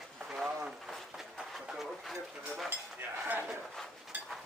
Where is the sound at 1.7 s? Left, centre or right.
Centre.